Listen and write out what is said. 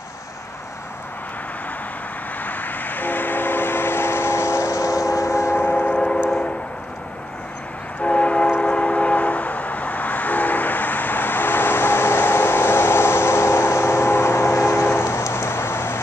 (no speech)